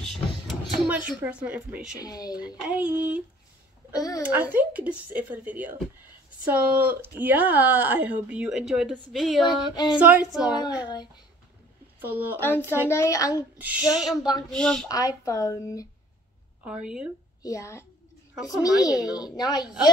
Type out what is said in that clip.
Too much personal information. Hey. Hey. I think this is it for the video. So yeah, I hope you enjoyed this video. Sorry it's long. Wait. Follow on Sunday, I'm doing unboxing of iPhone. Are you? Yeah. It's How come I didn't know? me, not you.